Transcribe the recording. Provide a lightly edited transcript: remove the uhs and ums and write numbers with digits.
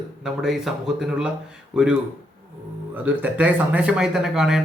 നമ്മുടെ ഈ സമൂഹത്തിനുള്ള അതൊരു തെറ്റായ സന്ദേശമായി തന്നെ കാണേണ്ട.